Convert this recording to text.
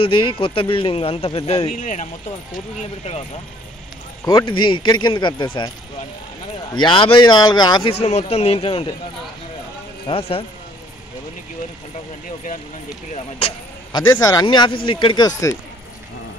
ఇది కొత్త బిల్డింగ్ అంత పెద్దది. కోర్టు ఇక్కడికి ఎందుకు వస్తుంది సార్? 54 ఆఫీసులు మొత్తం దీంట్లో ఉంటాయి సార్. అదే సార్, అన్ని ఆఫీసులు ఇక్కడికే వస్తాయి.